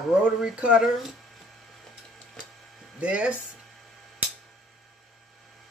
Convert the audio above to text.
Rotary cutter. This.